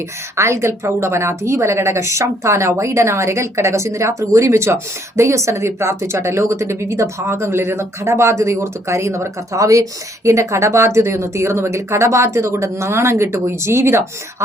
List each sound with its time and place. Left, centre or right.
0.3 s a woman's voice: right